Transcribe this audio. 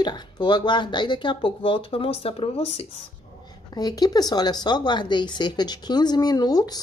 Vou aguardar e daqui a pouco volto pra mostrar pra vocês. Aí aqui, pessoal, olha só, guardei cerca de 15 minutos.